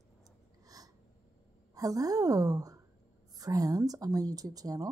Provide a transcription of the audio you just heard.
Hello, friends on my YouTube channel.